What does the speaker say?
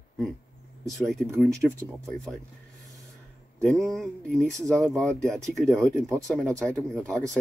Ist vielleicht dem grünen Stift zum Opfer gefallen. Denn die nächste Sache war der Artikel, der heute in Potsdam in der Zeitung, in der Tageszeitung